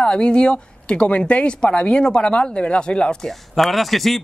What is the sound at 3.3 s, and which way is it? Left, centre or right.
Speech, centre.